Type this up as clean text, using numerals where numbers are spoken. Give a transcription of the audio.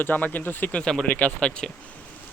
জামা কিন্তু sequence embroidery কাজ থাকছে।